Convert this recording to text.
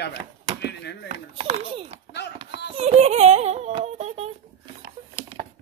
No.